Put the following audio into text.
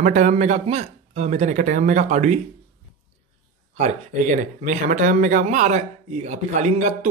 Term එකක්ම මෙතන එක ටර්ම් එකක් අඩුයි. හරි. ඒ කියන්නේ මේ හැම ටර්ම් එකක්ම අර අපි කලින් ගත්තු.